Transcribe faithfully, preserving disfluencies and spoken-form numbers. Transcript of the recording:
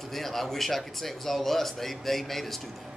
To them. I wish I could say it was all us. They, they made us do that.